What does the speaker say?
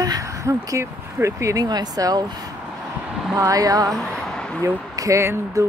I keep repeating myself, Maija, you can do